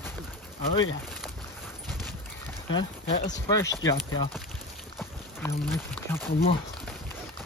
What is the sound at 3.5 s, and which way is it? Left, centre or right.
Speech, centre.